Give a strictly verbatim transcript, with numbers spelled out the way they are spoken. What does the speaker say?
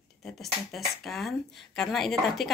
Ditetes-teteskan karena ini tadi.